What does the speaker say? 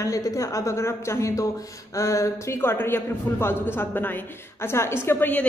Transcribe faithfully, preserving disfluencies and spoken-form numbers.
लेते थे, अब अगर आप चाहें तो थ्री क्वार्टर या फिर फुल बाजू के साथ बनाएं। अच्छा, इसके ऊपर ये।